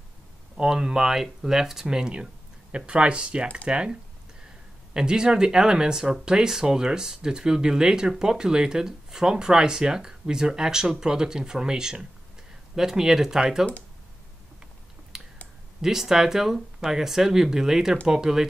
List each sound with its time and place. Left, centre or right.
0.6 s speech: centre
4.9 s speech: centre
15.1 s clicking: centre
15.8 s speech: centre